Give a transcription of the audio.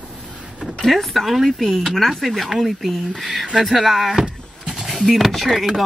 That's the only thing. When I say the only thing, until I be mature and go.